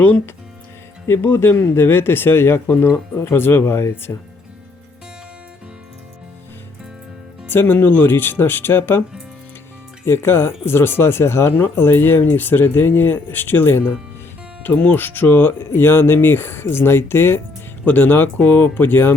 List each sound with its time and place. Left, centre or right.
1.0 s speech: left
7.4 s speech: left
10.1 s speech: left
15.7 s speech: left
17.8 s speech: left